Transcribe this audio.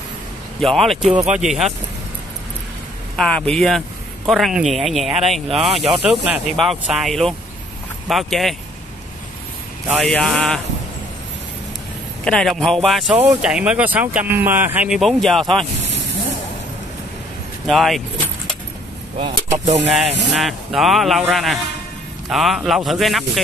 Vỏ là chưa có gì hết. À, bị có răng nhẹ nhẹ đây. Đó, vỏ trước nè thì bao xài luôn, bao chê. Rồi cái này đồng hồ 3 số chạy mới có 624 giờ thôi. Rồi hộp đồ nghề nè, đó lau ra nè. Đó, lau thử cái nắp kia.